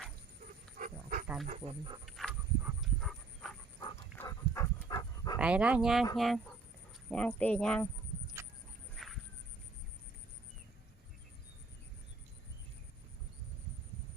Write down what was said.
ตันฝน ไปละ ย่าง ย่าง ย่างเต้ ย่าง